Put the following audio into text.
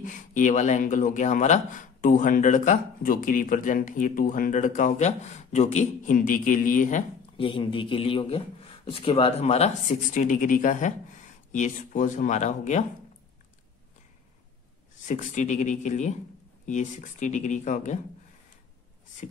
ये वाला एंगल हो गया हमारा 200 का, जो कि रिप्रेजेंट ये 200 का हो गया, जो कि हिंदी के लिए है, ये हिंदी के लिए हो गया। उसके बाद हमारा 60 डिग्री का है, ये सपोज हमारा हो गया 60 डिग्री के लिए, ये 60 डिग्री का हो गया।